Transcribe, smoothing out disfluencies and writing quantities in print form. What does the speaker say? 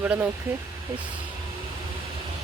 ഇവിടെ നോക്ക്.